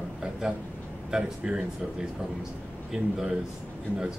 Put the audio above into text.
That experience of these problems in those